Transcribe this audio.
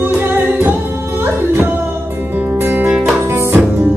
El dolor.